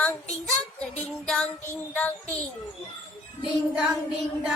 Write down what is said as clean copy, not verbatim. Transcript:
Ding dong ding dong ding dong ding. Ding dong ding dong.